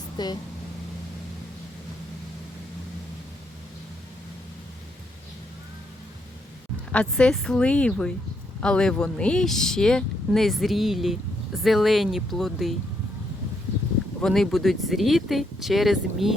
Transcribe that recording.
А це сливи, але вони ще не зрілі, зелені плоди. Вони будуть зріти через місяць.